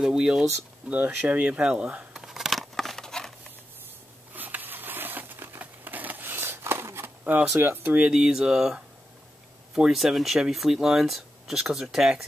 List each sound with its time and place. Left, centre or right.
0.0 s speech: centre
0.8 s speech: right
1.3 s speech: right
2.1 s a sound: centre
2.7 s patter: centre
4.3 s a sound: right
7.5 s speech: right
8.1 s speech: centre
9.9 s speech: centre